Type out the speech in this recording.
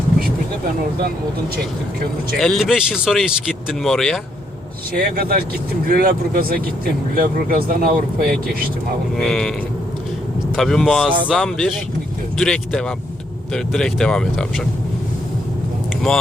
71'de ben oradan odun çektim, kömür çektim. 55 yıl sonra hiç gittin mi oraya? Şeye kadar gittim, Lüleburgaz'a gittim. Lüleburgaz'dan Avrupa'ya geçtim. Avrupa'ya gittim. Tabii muazzam bir Sağdan mı, direkt mi gidiyoruz? Direkt devam. Direkt devam et amcam.